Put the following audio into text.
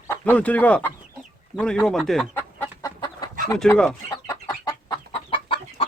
너는 저리 가. 너는 이리 오면 안 돼. 너는 저리 가.